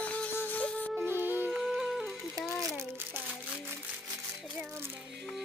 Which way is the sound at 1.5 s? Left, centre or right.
Centre.